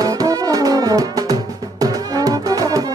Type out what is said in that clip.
(no speech)